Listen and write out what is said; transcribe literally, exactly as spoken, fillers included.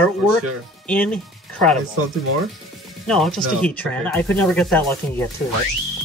Artwork sure. Incredible. Something more? No, just no, a Heatran. Okay. I could never get that lucky and get two hits.